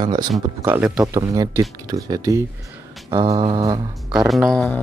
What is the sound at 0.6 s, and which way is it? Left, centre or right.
Speech, centre.